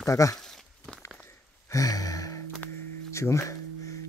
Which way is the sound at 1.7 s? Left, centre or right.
Left.